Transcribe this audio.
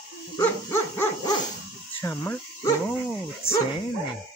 Chamaco, tsene.